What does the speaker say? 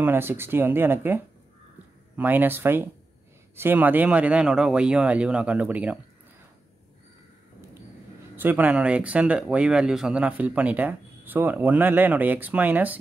Minus 60 வந்து எனக்கு -5. Same அதே மாதிரி தான் என்னோடய ஒய்யும் வேல்யூ நான் கண்டுபிடிக்கணும். ஸோ இப்போ நான் என்னோடய X and Y values வந்து நான் ஃபில் பண்ணிட்டேன். ஸோ ஒன்றும் இல்லை, என்னோடய எக்ஸ் மைனஸ்.